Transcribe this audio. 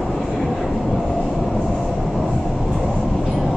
(no speech)